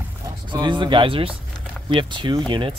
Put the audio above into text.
So these are the geysers. We have two units.